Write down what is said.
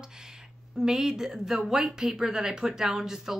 Made the white paper that I put down just a